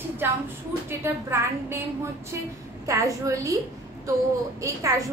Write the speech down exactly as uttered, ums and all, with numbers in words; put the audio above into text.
Jumpsuit, যেটা brand name হচ্ছে casually. তো এই ক্যাজুয়াল।